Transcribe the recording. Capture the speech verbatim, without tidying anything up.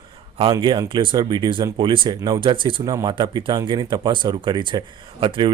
આ અંગે Ankleshwar B division પોલીસે નવજાત શિશુના માતા પિતા અંગેની તપાસ શરૂ કરી છે. અત્રે.